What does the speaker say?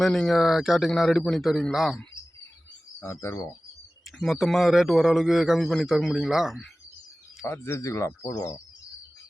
நீங்கள் கேட்டிங்கன்னா ரெடி பண்ணி தருவீங்களா? ஆ, தருவோம். மொத்தமாக ரேட்டு ஓரளவுக்கு கம்மி பண்ணி தர முடியுங்களா? பார்த்து செஞ்சுக்கலாம், போடுவோம்.